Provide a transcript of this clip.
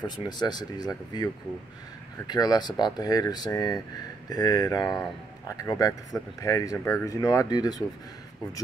For some necessities like a vehicle. I could care less about the haters saying that I could go back to flipping patties and burgers. You know, I do this with